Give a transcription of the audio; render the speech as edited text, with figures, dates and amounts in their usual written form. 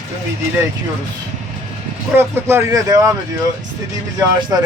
Ümidiyle ekiyoruz. Kuraklıklar yine devam ediyor. İstediğimiz yağışlar